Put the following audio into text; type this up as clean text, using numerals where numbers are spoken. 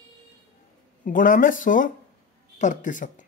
गुणा में 100%।